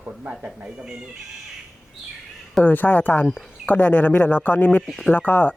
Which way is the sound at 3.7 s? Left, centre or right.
Left.